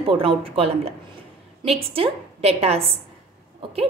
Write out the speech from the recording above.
போடுறோம் outer காலமில். Next debtors. Okay.